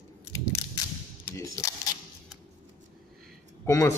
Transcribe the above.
Isso. Como